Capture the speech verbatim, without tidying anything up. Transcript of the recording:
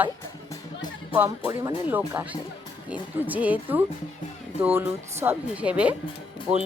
কম পরিমাণে লোক আসে, কিন্তু যেহেতু দোল উৎসব হিসেবে।